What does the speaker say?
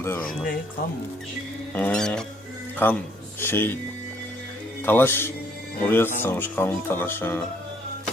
Herhalde. Şu ne? Kan mı? Kan şey talaş oraya sıçramış, kanın talaşı.